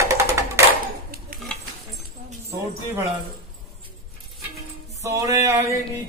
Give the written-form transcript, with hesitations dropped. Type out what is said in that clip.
सोटी बढ़ा दो, सोने आगे नीचे।